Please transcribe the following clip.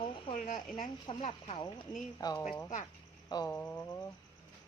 คนละไอ้นั้นสำหรับเผานี่ อ๋อ ไปปัก อ๋อ